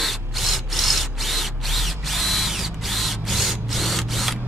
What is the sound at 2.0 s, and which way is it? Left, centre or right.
Drill, centre.